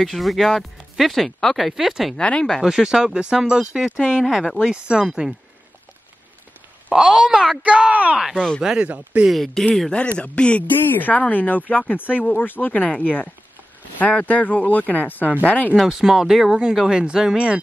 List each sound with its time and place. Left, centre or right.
0.0 s speech: centre
2.1 s speech: centre
2.6 s speech: centre
4.6 s speech: centre
6.9 s speech: centre
7.6 s speech: right
9.3 s speech: centre
9.9 s speech: left
10.9 s speech: left
15.7 s speech: centre